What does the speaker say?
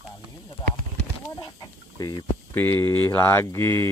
Pipih lagi.